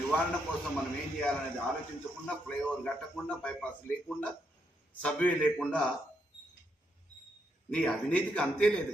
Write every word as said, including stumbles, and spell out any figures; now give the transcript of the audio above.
నివారణ కోసం మనం ఏం చేయాలనేది ఆలోచించకుండా, ఫ్లైఓవర్ కట్టకుండా, బైపాస్ లేకుండా, సబ్వే లేకుండా నీ అవినీతికి అంతే లేదు.